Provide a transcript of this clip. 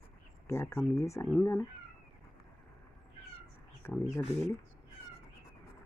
Que é a camisa ainda, né? A camisa dele.